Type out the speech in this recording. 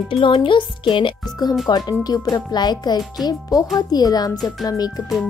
On your skin. इसको हम cotton के ऊपर अप्लाई करके बहुत ही आराम से अपना मेकअप।